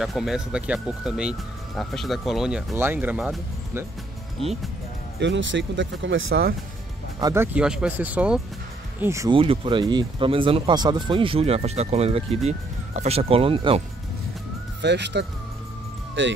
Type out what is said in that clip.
Já começa daqui a pouco também a festa da colônia lá em Gramado, né? E eu não sei quando é que vai começar a daqui. Eu acho que vai ser só em julho por aí. Pelo menos ano passado foi em julho a festa da colônia daqui de... A festa da colônia... Não. Festa... É,